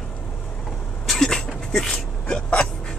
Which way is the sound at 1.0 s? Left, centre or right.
Centre.